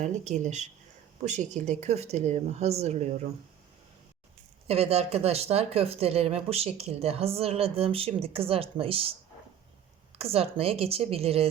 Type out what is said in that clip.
Gelir. Bu şekilde köftelerimi hazırlıyorum. Evet arkadaşlar, köftelerimi bu şekilde hazırladım. Şimdi kızartmaya geçebiliriz.